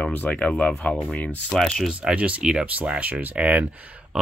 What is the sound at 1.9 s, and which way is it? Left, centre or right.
Speech, centre.